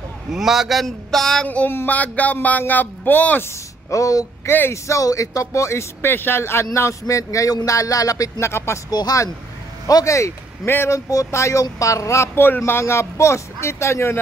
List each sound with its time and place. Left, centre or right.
0.3 s a man's voice: centre
1.5 s a sound: centre
1.8 s a man's voice: centre
3.9 s a sound: left
4.5 s speech: left
8.5 s speech: left
8.9 s speech: left
9.8 s speech: left
11.1 s speech: left